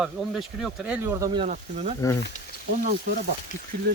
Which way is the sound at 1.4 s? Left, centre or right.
Right.